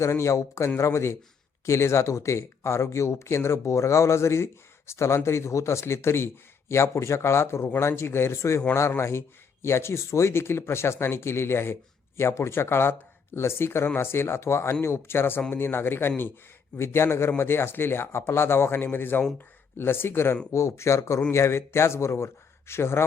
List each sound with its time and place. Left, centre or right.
0.0 s speech: left